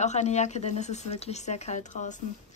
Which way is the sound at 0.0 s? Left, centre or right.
Left.